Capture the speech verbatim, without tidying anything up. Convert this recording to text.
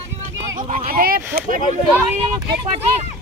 अरे खपाटी खपाटी.